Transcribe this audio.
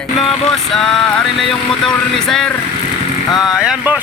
Mga boss, ari na yung motor ni sir. Ayan boss.